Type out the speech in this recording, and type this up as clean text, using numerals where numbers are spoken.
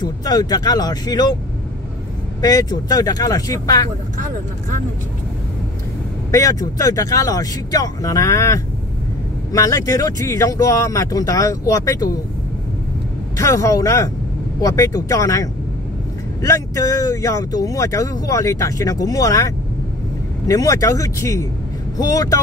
Chủ tàu cho các lò xi lú, bé chủ tàu cho các lò xi ba, bé chủ tàu cho các lò xi chọ nó nè, mà lên từ đó chỉ rong đua mà tồn tại qua bé chủ thơ hầu nữa, qua bé chủ cho này, lên từ giờ tụ mua cháu hư hoa thì ta xin là cũng mua này, nếu mua cháu hư chỉ hú tao.